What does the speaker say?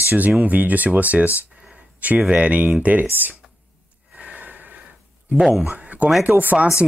Em um vídeo se vocês tiverem interesse. Bom, como é que eu faço?